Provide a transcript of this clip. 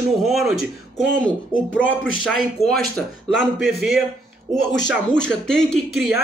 No Ronald, como o próprio Chay Costa lá no PV. O Chamusca tem que criar.